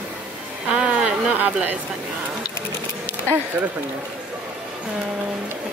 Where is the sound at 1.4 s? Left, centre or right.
Right.